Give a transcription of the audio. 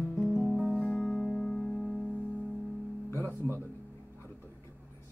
ガラス窓に春という曲です。